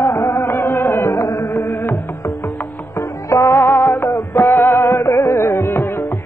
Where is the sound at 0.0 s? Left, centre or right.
Left.